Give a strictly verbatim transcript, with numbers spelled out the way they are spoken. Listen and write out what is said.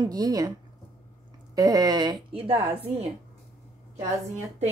Manguinha é, e da asinha, que a asinha tem.